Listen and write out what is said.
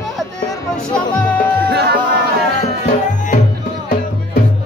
Hadir bersama.